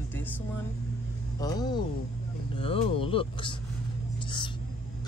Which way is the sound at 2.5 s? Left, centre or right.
Centre.